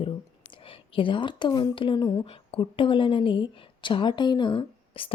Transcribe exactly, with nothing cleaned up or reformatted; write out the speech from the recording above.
యథార్థవంతులను కొట్టవలెనని చాటైన.